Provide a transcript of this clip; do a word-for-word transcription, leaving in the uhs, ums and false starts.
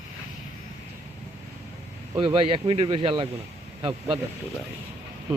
ওকে ভাই, এক মিনিটের বেশি আর লাগবে না, থাক, বাদ দেন। একটু।